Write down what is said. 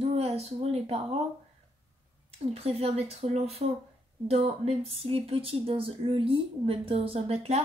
Nous, souvent, les parents, ils préfèrent mettre l'enfant, même s'il est petit, dans le lit ou même dans un matelas.